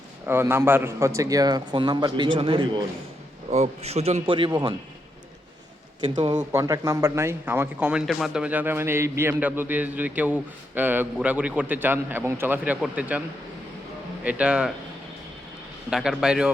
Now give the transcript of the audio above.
Number হচ্ছে গিয়া phone number পিছনে। ও সুজন পরিবহন, কিন্তু কন্ট্যাক্ট নাম্বার নাই। আমাকে কমেন্টের মাধ্যমে জানাবেন এই BMW দিয়ে যদি কেউ ঘোরাঘুরি করতে চান এবং চলাফেরা করতে চান, এটা ঢাকার বাইরেও।